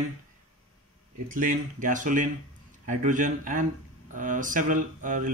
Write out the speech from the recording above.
ethylene, gasoline, hydrogen, and several